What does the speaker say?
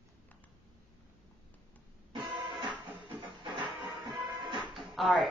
All right.